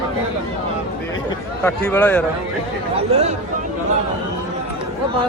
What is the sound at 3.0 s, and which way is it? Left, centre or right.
Speech, centre.